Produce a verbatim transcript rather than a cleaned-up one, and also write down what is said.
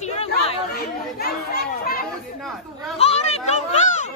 Your life. Audit the vote!